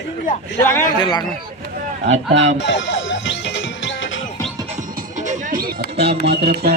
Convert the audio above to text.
आता मात्र.